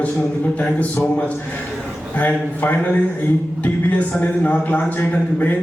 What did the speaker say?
వచ్చినందుకు thank you so much. And finally ఈ TBS అనేది నాకు లాంచ్ చేయడానికి మెయిన్.